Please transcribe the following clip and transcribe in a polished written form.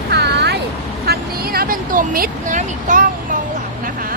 ท้ายคันนี้นะเป็นตัวมิดนะมีกล้องมองหลังนะคะ